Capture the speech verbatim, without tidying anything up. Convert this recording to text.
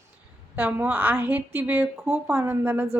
त्यामुळं आहे ती वेळ खूप आनंदानं.